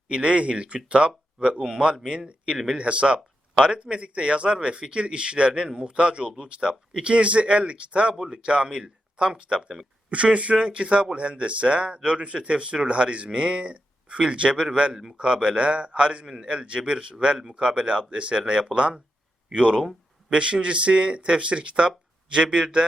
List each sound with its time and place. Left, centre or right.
0.1 s speech: right